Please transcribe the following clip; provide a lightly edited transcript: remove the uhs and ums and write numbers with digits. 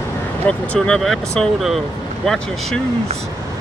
Welcome to another episode of Watching Shoes.